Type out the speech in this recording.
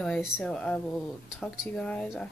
Anyway, so I will talk to you guys.